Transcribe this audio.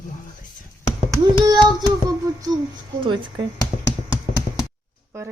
Домовилися. Ну, я трохи потучку. Туцький.